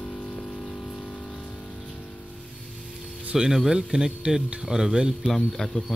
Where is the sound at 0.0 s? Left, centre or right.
Left.